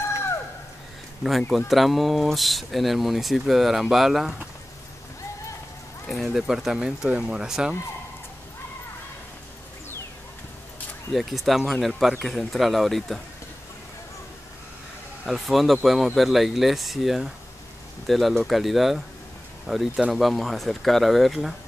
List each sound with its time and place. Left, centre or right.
1.2 s speech: centre
6.0 s speech: centre
11.1 s speech: centre
15.2 s speech: centre